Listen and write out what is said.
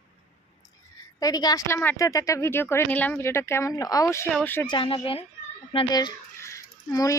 তো এদিকে আসলাম, হাঁটতে হাঁটতে একটা ভিডিও করে নিলাম। ভিডিওটা কেমন হলো অবশ্যই অবশ্যই জানাবেন। আপনাদের মূল্য।